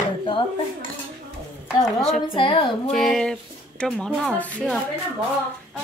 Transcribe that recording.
Đó. Tao đó mình sẽ ở mua. Cho món nó xưa.